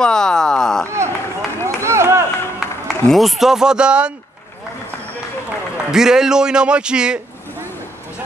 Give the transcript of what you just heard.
Mustafa'dan bir elle oynama ki.